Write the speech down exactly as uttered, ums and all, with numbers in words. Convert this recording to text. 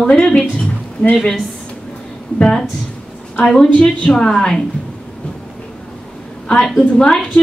Little bit nervous, but I want to try. I would like to.